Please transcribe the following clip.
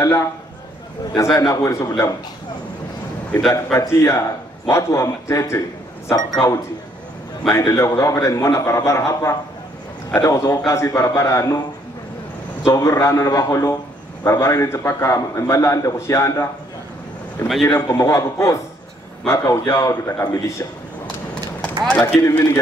Nyasaye nakhuweresia obulamu, nitakupatia watu wa Matete sub county maendeleo, kwa sababu hata nimeona barabara hapa, hata khutsa khukasi barabara ano, khutsa khubirira ano nabakholo, barabara ino itsa mpaka Malande khushianda, emanyire mbu makhuwa ako kosi mwaka ujao tutakamilisha. Lakini mimi.